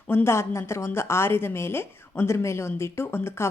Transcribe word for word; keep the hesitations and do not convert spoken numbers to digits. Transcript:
ಒಂದಾದ ನಂತರ ಒಂದು ಆರಿದ ಮೇಲೆ ಒಂದ್ರ ಮೇಲೆ ಒಂದಿಟ್ಟು ಒಂದು.